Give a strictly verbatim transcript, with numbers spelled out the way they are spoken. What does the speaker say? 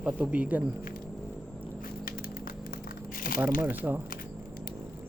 Patubigan. Farmers, oh.